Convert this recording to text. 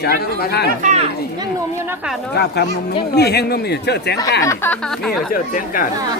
จากท่าน ยังหนุ่มอยู่นะคะเนาะ ครับครับหนุ่มๆนี่แห่งหนุ่มนี่เชิดแสงกล้านี่นี่เชิดแสงกล้า